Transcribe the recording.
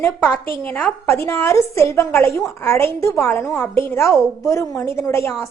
பார்த்தீங்கன்னா 16 செல்வங்களையும் அடைந்து வாழணும் அப்படின்னு தான் ஒவ்வொரு மனிதனுடைய.